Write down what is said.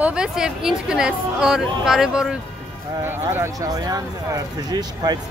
Ո՞վ ես եւ ի՞նչ կ'ընես, որ կարեւոր։ Արա Չաղոյան, բժիշկ, բայց